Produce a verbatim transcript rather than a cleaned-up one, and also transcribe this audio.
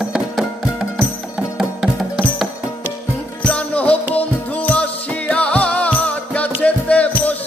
প্রাণ বন্ধু আসিয়া কাছেতে।